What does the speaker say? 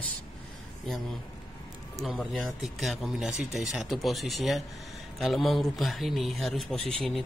Yang nomornya 3 kombinasi dari satu posisinya. Kalau mau merubah ini harus posisi ini.